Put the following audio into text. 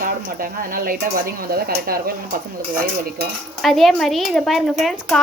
சாப்பிட மாட்டாங்க. அதனால் லைட்டாக வதங்கி வந்தால் தான் கரெக்டாக இருக்கும். இல்லைன்னா பசங்களுக்கு வயிறு வலிக்கும். அதே மாதிரி இதை பாருங்கள் ஃப்ரெண்ட்ஸ்.